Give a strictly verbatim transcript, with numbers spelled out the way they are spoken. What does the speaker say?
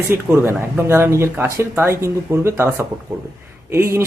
করবে না, একদম যারা নিজের কাছের তারাই কিন্তু করবে, তারা সাপোর্ট করবে। এই জিনিস।